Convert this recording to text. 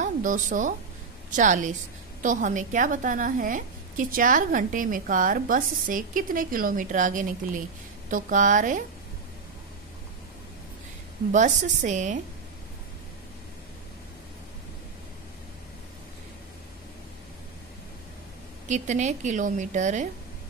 240। तो हमें क्या बताना है कि 4 घंटे में कार बस से कितने किलोमीटर आगे निकली। तो कार बस से कितने किलोमीटर